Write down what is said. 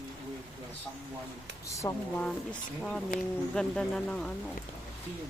Someone is coming. Ganda na ng ano.